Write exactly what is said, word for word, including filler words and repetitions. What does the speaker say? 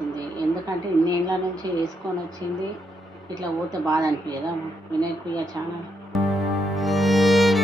ఎందుకంటే ఇన్ని ఏళ్ళ నుంచి వేసుకొని వచ్చింది, ఇట్లా పోతే బాధ అనిపించదా వినయ్ కుయ్య ఛానల్.